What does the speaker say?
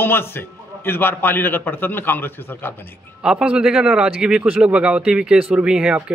बहुमत से इस बार पाली नगर परिषद में कांग्रेस की सरकार बनेगी। आपस में देखा नाराजगी भी, कुछ लोग बगावती भी के सुर भी हैं आपके।